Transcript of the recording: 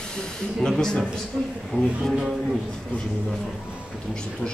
На Госзапуск. Нет, тоже не на оформление, потому что тоже.